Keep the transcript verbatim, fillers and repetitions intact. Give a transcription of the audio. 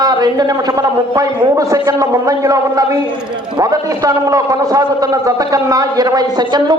రెండు నిమిషముల ముప్పై మూడు సెకండ్ల ముందంజలో ఉన్నవి. మొదటి స్థానంలో కొనసాగుతున్న జత కన్నా ఇరవై సెకండ్లు.